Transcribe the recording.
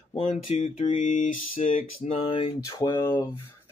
1, 2, 3, 6, 9, 12,